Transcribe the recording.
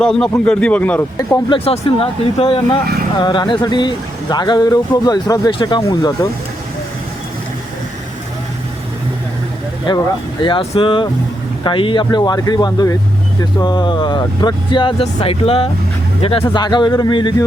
अजून आपण गर्दी बघणार आहोत. कॉम्प्लेक्स असतील ना, तर इथं यांना राहण्यासाठी जागा वगैरे उपलब्ध झाली, सर्वात बेस्ट काम होऊन जातं. हे बघा, हे असं काही आपले वारकरी बांधव आहेत, ते ट्रकच्या ज्या साईडला जे काय असं जागा वगैरे मिळाली ती.